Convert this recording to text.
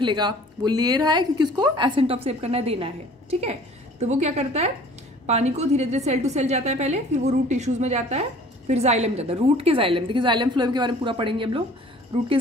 लेगा, वो ले रहा है क्योंकि उसको ascent of सेप करना है, देना है, ठीक है। तो वो क्या करता है, पानी को धीरे धीरे cell to cell जाता है पहले, फिर वो रूट टिश्यूज में जाता है, फिर जाइलम जाता है, रूट के जाइलम। देखिए जाइलम फ्लोएम के बारे में पूरा पढ़ेंगे हम लोग। रूट के।